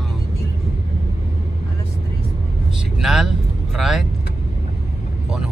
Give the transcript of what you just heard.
Alas 3. Signal, right. On.